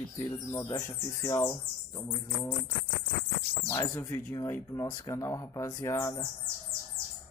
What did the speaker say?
Piteiro do Nordeste Oficial, tamo junto. Mais um vidinho aí pro nosso canal, rapaziada.